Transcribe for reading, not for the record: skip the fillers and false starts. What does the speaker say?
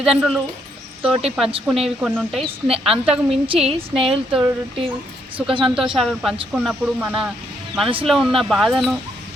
తల్లిదండ్రులు తోటి పంచుకునేవి కొన్ని ఉంటాయి. అంతకు మించి స్నేహితులతోటి సుఖ సంతోషాలను పంచుకున్నప్పుడు మన మనసులో ఉన్న బాధను.